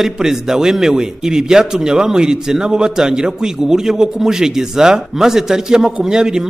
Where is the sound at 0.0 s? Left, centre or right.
Centre.